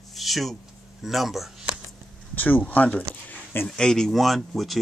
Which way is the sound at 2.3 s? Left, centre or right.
Left.